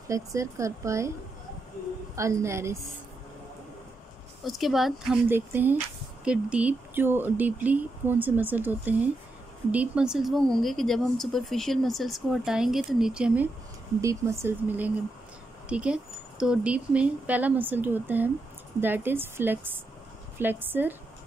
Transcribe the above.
Flexor कार्पाई अल्नारिस। उसके बाद हम देखते हैं कि डीपली कौन से मसल्स होते हैं। डीप मसल्स वो होंगे कि जब हम सुपरफिशियल मसल्स को हटाएंगे तो नीचे हमें डीप मसल्स मिलेंगे, ठीक है। तो डीप में पहला मसल जो होता है that is flexor.